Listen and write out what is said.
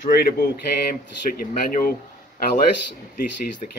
Readable cam to suit your manual LS, this is the cam.